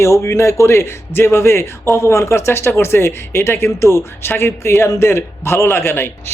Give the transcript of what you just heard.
অভিনয় করে যেভাবে অপমান করার চেষ্টা করছে, এটা কিন্তু সাকিবিয়ানদের ভালো লাগে নাই।